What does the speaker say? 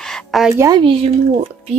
А я візьму.